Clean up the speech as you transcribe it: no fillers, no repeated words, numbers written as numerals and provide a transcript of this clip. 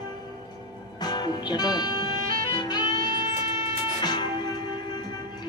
Hoşça kalın.